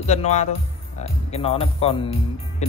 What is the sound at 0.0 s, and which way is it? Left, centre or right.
Speech, left.